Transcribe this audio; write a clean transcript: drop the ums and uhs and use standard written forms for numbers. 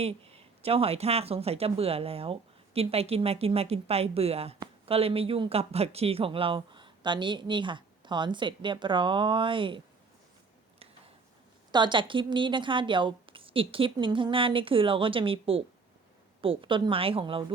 เจ้าหอยทากสงสัยจะเบื่อแล้ว กินไปกินมากินมากินไปเบื่อ ก็เลยไม่ยุ่งกับผักชีของเรา ตอนนี้นี่ค่ะ ถอนเสร็จเรียบร้อย ต่อจากคลิปนี้นะคะ เดี๋ยวอีกคลิปหนึ่งข้างหน้านี่คือเราก็จะมีปลูกต้นไม้ของเราด้วย